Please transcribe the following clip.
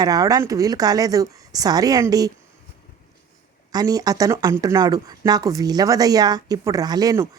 రావడానికి వీలు కాలేదు, సారీ అండి అని అతను అంటున్నాడు. నాకు వీలవదయ్యా, ఇప్పుడు రాలేను.